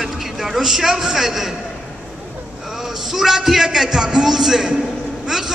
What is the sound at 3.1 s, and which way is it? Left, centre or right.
A man's voice, centre.